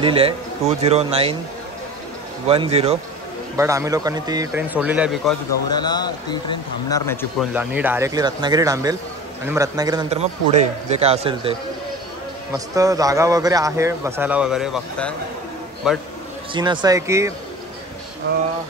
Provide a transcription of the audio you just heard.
लिहिले आहे 20910, बट आम्ही लोकांनी ती ट्रेन सोडलेली आहे because गौऱ्याला ती ट्रेन थांबणार नाही चिपळूणला आणि डायरेक्टली रत्नागिरी थांबेल आणि मग रत्नागिरीनंतर मग पुढे जे काय असेल ते. मस्त जागा वगैरे आहे बसायला वगैरे बघताय, बट सीन असं आहे की.